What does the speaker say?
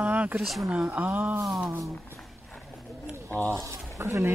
아, 그러시구나. 아, 그러네.